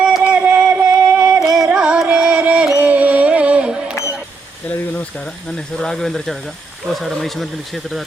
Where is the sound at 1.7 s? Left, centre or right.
Centre.